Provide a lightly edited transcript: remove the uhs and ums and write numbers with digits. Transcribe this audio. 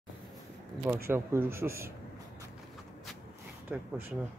Bu akşam kuyruksuz. Tek başına.